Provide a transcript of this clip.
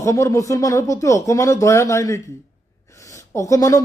অসমৰ মুছলমানৰ প্ৰতি অকণমানো দয়া নাই নেকি? অকণমানো?